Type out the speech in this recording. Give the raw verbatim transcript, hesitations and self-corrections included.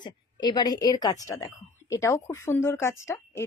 এবারে এর কাজটা দেখো, এটাও খুব সুন্দর কাজটা।